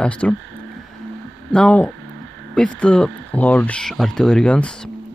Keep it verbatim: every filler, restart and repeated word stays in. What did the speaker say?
Faster. Now, with the large artillery guns,